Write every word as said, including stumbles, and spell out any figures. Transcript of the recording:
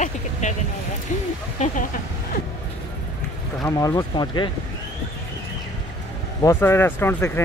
कितने दिन हो गए। तो हम ऑलमोस्ट पहुंच गए। बहुत सारे रेस्टोरेंट्स दिख रहे हैं।